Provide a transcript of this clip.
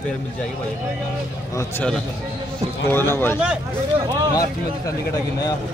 फिर मिल जाएगी भाई। अच्छा कोई ना भाई। मार्च में जितना निकलेगी नया।